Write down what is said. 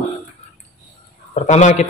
Pertama kita